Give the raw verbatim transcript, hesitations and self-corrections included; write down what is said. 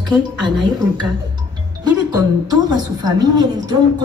Anay Ruca vive con toda su familia en el tronco.